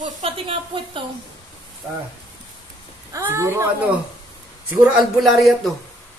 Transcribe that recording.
Pati nga po ito. Ah, siguro ano, siguro albularya to.